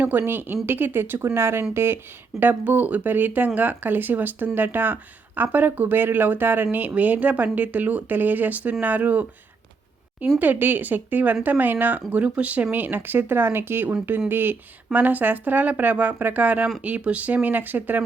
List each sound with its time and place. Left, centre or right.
0.2 s speech: right
2.4 s speech: right